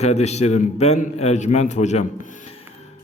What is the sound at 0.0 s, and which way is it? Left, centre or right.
A man's voice, left.